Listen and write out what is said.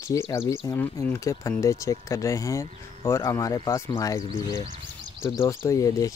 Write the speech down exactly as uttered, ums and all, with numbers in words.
अभी हम इनके फंदे चेक कर रहे हैं और हमारे पास माइक भी है। तो दोस्तों ये देखिए।